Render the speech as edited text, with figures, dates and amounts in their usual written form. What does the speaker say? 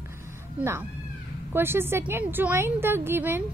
Now, question second, join the given